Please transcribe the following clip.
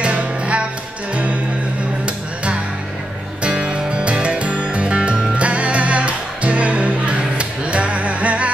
After life. After life.